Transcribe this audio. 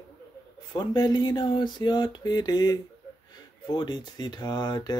Von Berlin aus JWD, wo die Zitadelle.